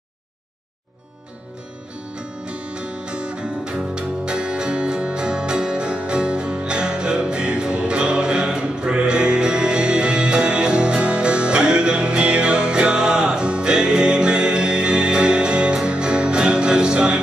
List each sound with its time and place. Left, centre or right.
2.1 s music: right